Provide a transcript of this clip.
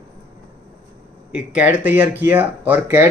एक कैड तैयार किया और कैड।